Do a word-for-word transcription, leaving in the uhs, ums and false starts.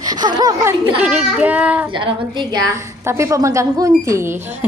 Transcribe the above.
Harapan tiga. Harapan tiga. Tapi pemegang kunci.